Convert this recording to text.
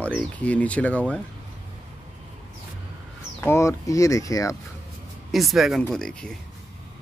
और एक ये नीचे लगा हुआ है। और ये देखिए आप इस बैगन को देखिए।